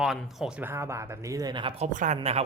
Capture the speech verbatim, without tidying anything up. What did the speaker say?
อนหกสิบห้า บาทแบบนี้เลยนะครับ ครบครันนะครับ